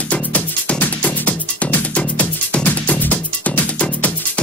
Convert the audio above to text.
(no speech)